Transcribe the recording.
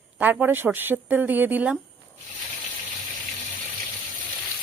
তারপরে সর্ষের তেল দিয়ে দিলাম।